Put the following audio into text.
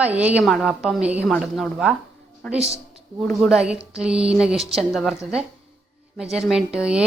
ಹೇಗೆ ಮಾಡುವ ಅಪ್ಪಮ್ಮ ಹೇಗೆ ಮಾಡೋದು ನೋಡುವ. ನೋಡಿ, ಇಷ್ಟು ಗೂಡು ಗೂಡಾಗಿ ಕ್ಲೀನಾಗಿ ಎಷ್ಟು ಚೆಂದ ಬರ್ತದೆ. ಮೆಜರ್ಮೆಂಟು.